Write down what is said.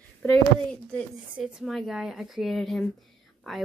But I really, it's my guy. I created him. I